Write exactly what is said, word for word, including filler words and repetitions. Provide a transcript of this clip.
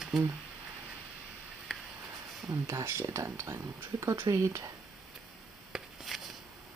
Und da steht dann drin Trick or Treat.